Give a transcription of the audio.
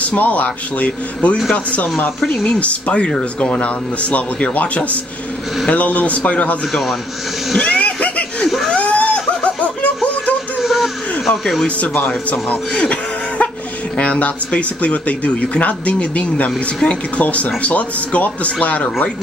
Small, actually, but we've got some pretty mean spiders going on in this level here. Watch us. Hello, little spider, how's it going? No, don't do that! Okay, we survived somehow. And that's basically what they do. You cannot ding-a-ding them because you can't get close enough. So let's go up this ladder right